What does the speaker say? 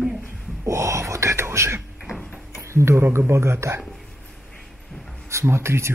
О, вот это уже дорого-богато. Смотрите.